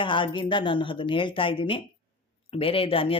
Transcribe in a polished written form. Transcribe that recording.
ಆಗಿಂದ ನಾನು ಅದನ್ನು ಹೇಳ್ತಾ ಇದ್ದೀನಿ. ಬೇರೆ ಇದು ಅನ್ಯ.